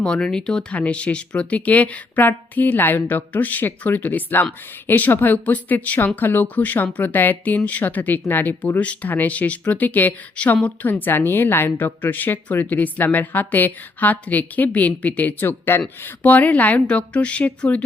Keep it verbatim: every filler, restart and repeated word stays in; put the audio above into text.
মনোনীত ধানের শীষ প্রতীকে প্রার্থী লায়ন ডক্টর শেখ ফরিদুল ইসলাম। এ সভায় উপস্থিত সংখ্যালঘু সম্প্রদায়ের তিন শতাধিক নারী পুরুষ ধানের শীষ প্রতীকে সমর্থন জানিয়ে লায়ন ডক্টর শেখ ফরিদুল ইসলামের হাতে হাত রেখে বিএনপিতে যোগ দেন। পরে লায়ন ডক্টর শেখ ফরিদুল।